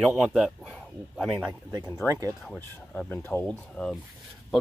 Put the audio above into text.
You don't want that. I mean, they can drink it, which I've been told.